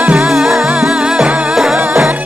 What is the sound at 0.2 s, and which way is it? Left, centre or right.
Music, centre.